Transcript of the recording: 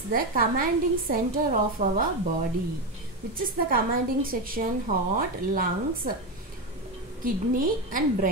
The commanding center of our body. Which is the commanding section? Heart, lungs, kidney and brain.